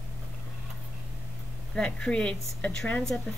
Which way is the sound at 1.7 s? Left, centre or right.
Centre.